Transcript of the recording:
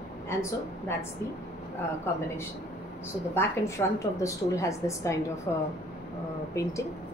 And so that's the combination. So the back and front of the stool has this kind of a painting.